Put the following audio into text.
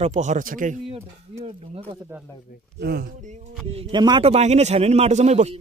पहरो छ कै। यो ढुङ्गा कस्तो डर लाग्छ। यहाँ माटो बाँकी नै छैन नि, माटो जम्मै।